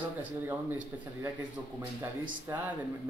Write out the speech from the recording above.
Que ha sido, digamos, mi especialidad, que es documentalista.